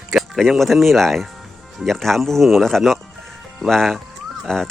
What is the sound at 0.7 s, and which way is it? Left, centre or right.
Speech, centre.